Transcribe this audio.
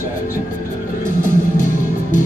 (no speech)